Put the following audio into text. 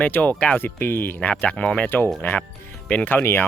แม่โจ้ 90 ปีนะครับจากมอแม่โจ้นะครับเป็นข้าวเหนียว